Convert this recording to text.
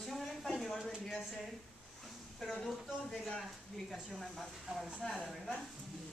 En español vendría a ser producto de la glicación avanzada, ¿verdad?